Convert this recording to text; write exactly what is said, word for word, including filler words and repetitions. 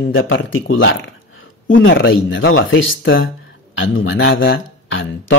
Particular, una reina de la festa anomenada Antònia.